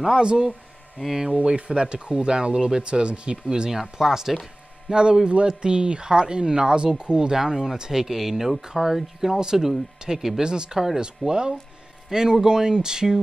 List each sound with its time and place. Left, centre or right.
0.1 s speech: right
1.0 s speech: centre
1.3 s speech: right
4.0 s speech: centre
4.9 s speech: right